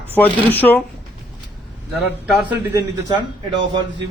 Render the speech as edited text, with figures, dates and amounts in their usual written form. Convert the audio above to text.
3500। যারা tassel design নিতে চান, এটা অফার দিচ্ছি।